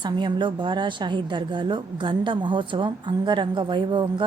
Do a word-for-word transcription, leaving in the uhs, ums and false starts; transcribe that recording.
సమయంలో బారాషహీద్ దర్గాలో గంధ మహోత్సవం అంగరంగ వైభవంగా.